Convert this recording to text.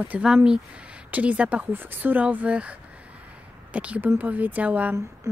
Motywami, czyli zapachów surowych, takich bym powiedziała.